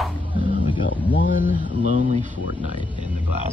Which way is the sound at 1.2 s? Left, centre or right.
Left.